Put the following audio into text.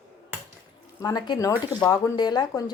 మనకి నోటికి బాగుండేలా కొంచెం.